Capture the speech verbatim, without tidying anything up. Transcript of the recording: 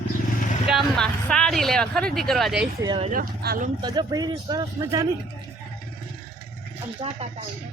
ગામમાં સાડી લેવા, ખરીદી કરવા જાય છે. હવે જો આ લૂમ તો જો ભરી સરસ મજાની. આમ જાતા.